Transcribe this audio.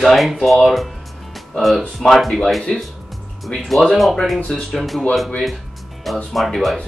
Designed for smart devices, which was an operating system to work with smart devices.